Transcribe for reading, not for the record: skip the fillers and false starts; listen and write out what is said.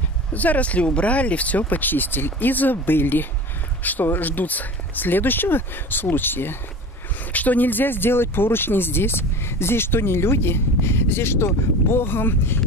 Заросли убрали, все почистили и забыли, что ждут следующего случая. Что нельзя сделать поручни здесь. Здесь что, не люди? Здесь что, Богом?